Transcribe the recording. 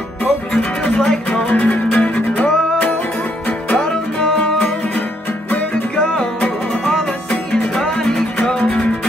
Hope it feels like home. Oh, I don't know where to go. All I see is honeycomb.